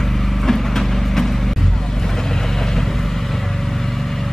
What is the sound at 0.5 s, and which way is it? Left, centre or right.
Vehicle, centre.